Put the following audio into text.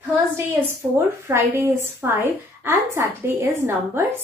Thursday is 4, Friday is 5 and Saturday is number